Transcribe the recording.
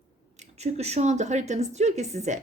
Çünkü şu anda haritanız diyor ki size.